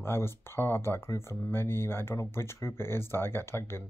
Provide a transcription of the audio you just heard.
I was part of that group for many, I don't know which group it is that I get tagged in.